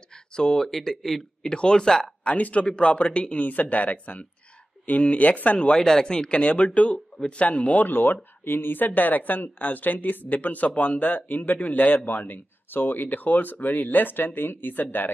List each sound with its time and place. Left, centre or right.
0.6 s speech: centre
1.4 s speech: left
2.2 s speech: left
2.6 s speech: left
3.4 s speech: left
5.8 s speech: centre; by 7.9 s left
7.9 s speech: left